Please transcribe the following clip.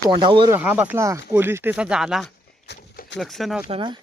तोंडावर हा बसला कोलिस्टेचा झाला, लक्ष नव्हता ना.